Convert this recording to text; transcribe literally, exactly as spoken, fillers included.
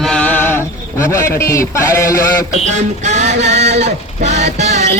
ఒకటి పరలోకం కావాల పాతాళ.